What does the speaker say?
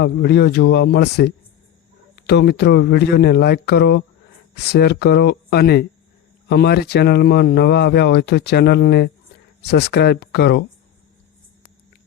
Video જોવા મળશે. તો મિત્રો, વિડીયોને લાઈક કરો, શેર કરો અને અમારી ચેનલમાં નવા આવ્યા હોય તો ચેનલને સબસ્ક્રાઈબ કરો.